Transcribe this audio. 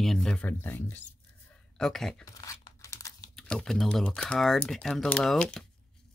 Different things. Okay. Open the little card envelope.